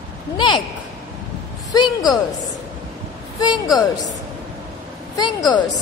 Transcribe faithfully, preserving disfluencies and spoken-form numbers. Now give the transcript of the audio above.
Neck. Fingers, fingers, fingers.